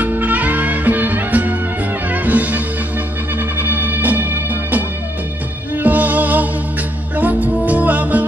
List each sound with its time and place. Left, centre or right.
0.0 s music: right